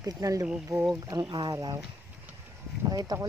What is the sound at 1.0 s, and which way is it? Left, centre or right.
Speech, right.